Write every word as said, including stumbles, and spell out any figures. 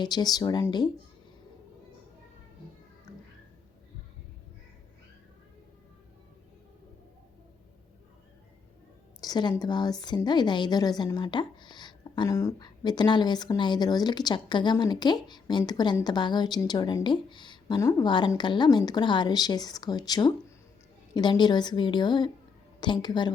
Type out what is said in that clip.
చేసి చూడండి. చూసారు ఎంత బాగా వచ్చిందో. ఇది ఐదో రోజు అనమాట. మనం విత్తనాలు వేసుకున్న ఐదు రోజులకి చక్కగా మనకి మెంతికూర ఎంత బాగా వచ్చింది చూడండి. మనం వారానికల్లా మెంతికూర హార్వెస్ట్ చేసేసుకోవచ్చు. ఇదండి ఈరోజు video. Thank you for.